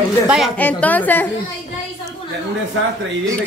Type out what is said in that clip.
Vaya, entonces. Un desastre. Y dice.